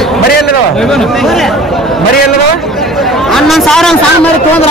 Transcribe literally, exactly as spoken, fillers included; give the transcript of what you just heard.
ಮರಿ ಎಲ್ಲದವ? ಮರಿ ಎಲ್ಲದವ? ಹನ್ನೊಂದು ಸಾವಿರ ಒಂದು ಸಣ್ಣ ಮರಿ ತೊಗೊಂಡ್ರ.